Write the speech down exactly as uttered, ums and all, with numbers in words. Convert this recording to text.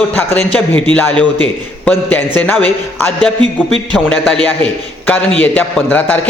ठाकरेंच्या भेटीला आले होते, पण त्यांचे नावे अद्यापही गुपित ठेवण्यात आले आहे, कारण येत्या पंधरा तारखेला.